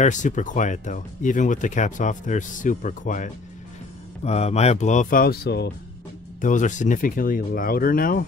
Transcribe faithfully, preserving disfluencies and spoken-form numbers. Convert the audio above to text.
They're super quiet though. Even with the caps off, they're super quiet. Um, I have blow-off valves, so those are significantly louder now.